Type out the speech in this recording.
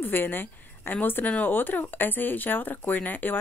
Ver, né? Aí mostrando outra, essa aí já é outra cor, né? Eu